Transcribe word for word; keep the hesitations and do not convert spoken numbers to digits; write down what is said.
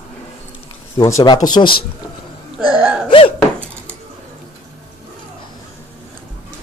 You want some applesauce?